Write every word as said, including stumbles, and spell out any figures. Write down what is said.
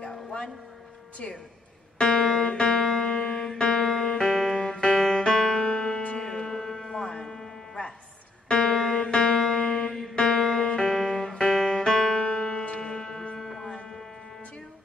Go. One, two. Two, one, rest. Two, one, two.